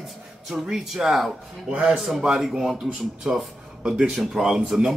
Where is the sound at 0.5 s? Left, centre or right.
Centre.